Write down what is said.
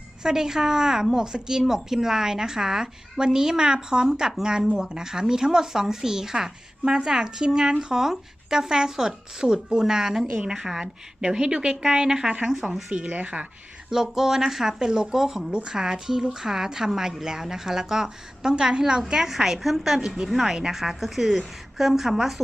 สวัสดีค่ะ หมวกสกรีนหมวกพิมพ์ลายนะคะ วันนี้มาพร้อมกับงานหมวกนะคะ มีทั้งหมด 2 สีค่ะ มาจากทีมงานของกาแฟสดสูตรปูนานั่นเองนะคะ เดี๋ยวให้ดูใกล้ๆนะคะ ทั้ง 2 สีเลยค่ะ โลโก้นะคะเป็นโลโก้ของลูกค้าที่ลูกค้าทำมาอยู่แล้วนะคะ แล้วก็ต้องการให้เราแก้ไขเพิ่มเติมอีกนิดหน่อยนะคะ ก็คือเพิ่มคำว่า